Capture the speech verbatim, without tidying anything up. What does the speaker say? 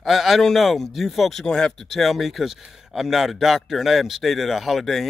I, I don't know. You folks are gonna have to tell me, 'cause I'm not a doctor and I haven't stayed at a Holiday